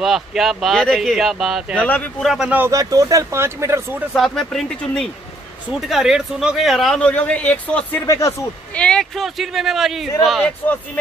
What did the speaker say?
वाह क्या बात है, क्या बात है। गला भी पूरा बना होगा। Total 5 metre suit, साथ में प्रिंट चुन्नी। सूट का रेट सुनोगे हैरान हो जाओगे, 180 रुपए का सूट। 180 रुपए में बाजी, सिर्फ 180 में।